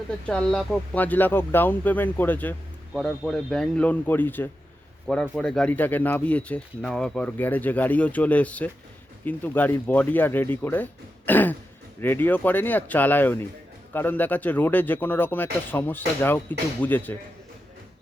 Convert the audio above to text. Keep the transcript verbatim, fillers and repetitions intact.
চার লাখ হোক পাঁচ লাখ হোক ডাউন পেমেন্ট করেছে, করার পরে ব্যাংক লোন করিয়েছে, করার পরে গাড়িটাকে নামিয়েছে, নামার পর গ্যারেজে গাড়িও চলে এসছে, কিন্তু গাড়ির বডি আর রেডি করে রেডিও করেনি আর চালায়ও নি। কারণ দেখাচ্ছে রোডে যে কোনো রকম একটা সমস্যা যা হোক কিছু বুঝেছে।